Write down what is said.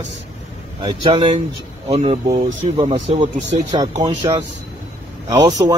I challenge Honorable Sylvia Masebo to search her conscience. I also want